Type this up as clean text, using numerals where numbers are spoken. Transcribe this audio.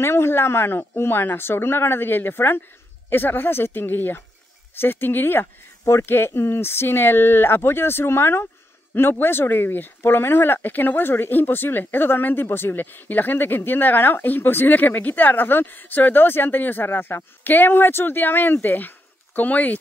Ponemos la mano humana sobre una ganadería Hildefran, esa raza se extinguiría. Se extinguiría, porque sin el apoyo del ser humano no puede sobrevivir. Por lo menos es que no puede sobrevivir, es imposible, es totalmente imposible. Y la gente que entienda de ganado, es imposible que me quite la razón, sobre todo si han tenido esa raza. ¿Qué hemos hecho últimamente? Como he dicho,